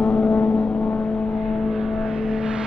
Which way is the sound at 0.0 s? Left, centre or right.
Left.